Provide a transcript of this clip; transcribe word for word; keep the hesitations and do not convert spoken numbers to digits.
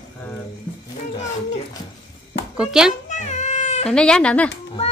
Cô kiến. Cái này giá nào nè.